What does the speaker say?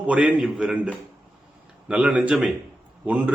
பொறேன் இவ்விரண்டு. நல்ல நெஞ்சமே, ஒன்று.